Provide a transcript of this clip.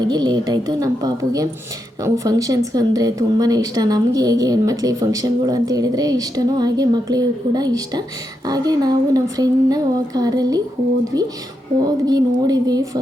Late ಆಯಿತು. ನಮ್ಮ ಪಾಪುಗೆ ಫಂಕ್ಷನ್ಸ್ ಅಂದರೆ ತುಂಬಾ ಇಷ್ಟ. ನಮಗೆ ಹೇಗೆ ಹೆಣ್ಮಕ್ಳಿಗೆ ಫಂಕ್ಷನ್ಗಳು ಅಂತ ಹೇಳಿದರೆ ಇಷ್ಟನೋ ಹಾಗೆ ಮಕ್ಕಳಿಗೂ ಕೂಡ ಇಷ್ಟ. ಹಾಗೆ ನಾವು ನಮ್ಮ ಫ್ರೆಂಡ್ನ ಕಾರಲ್ಲಿ ಹೋದ್ವಿ, ನೋಡಿದ್ವಿ.